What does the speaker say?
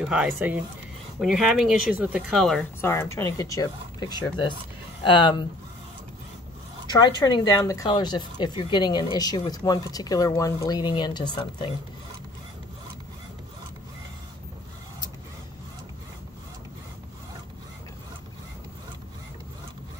High. So when you're having issues with the color, sorry, I'm trying to get you a picture of this. Try turning down the colors if you're getting an issue with one particular one bleeding into something.